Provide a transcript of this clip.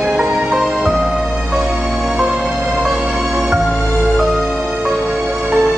(no speech)